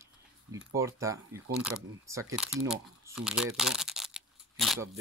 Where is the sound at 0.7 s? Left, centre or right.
Centre.